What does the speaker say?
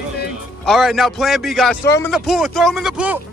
All right, now plan B, guys. Throw him in the pool. Throw him in the pool.